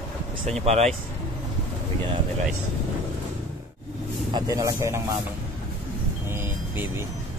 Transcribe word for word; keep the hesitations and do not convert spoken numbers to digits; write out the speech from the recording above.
Gusto niyo pa rice? Bigyan natin rice. Hati na lang kayo ng mami ni Bibi.